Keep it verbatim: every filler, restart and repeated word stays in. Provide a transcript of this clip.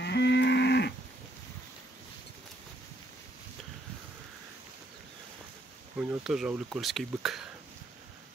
У него тоже ауликольский бык.